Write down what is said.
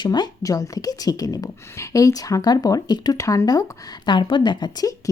সময় জল থেকে ছেঁকে নেব। এই ছাঁকার পর একটু ঠান্ডা হোক, তারপর দেখাচ্ছি।